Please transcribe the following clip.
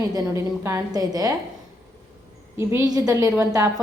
ಇದೆ ನೋಡಿ, ನಿಮ್ಗೆ ಕಾಣ್ತಾ ಇದೆ. ಈ ಬೀಜದಲ್ಲಿರುವಂಥ.